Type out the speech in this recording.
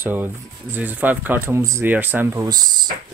So these 5 cartons, they are samples.